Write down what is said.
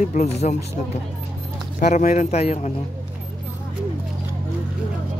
Blossoms na to. Para mayroon tayong ano.